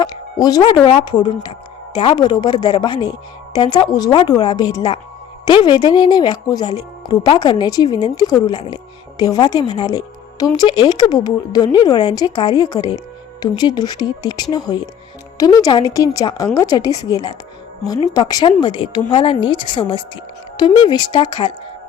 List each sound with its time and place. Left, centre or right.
0.0 s speech: centre